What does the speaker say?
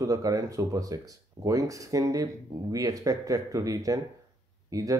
To the current Super 6. Going skin deep, we expect Trek to retain either.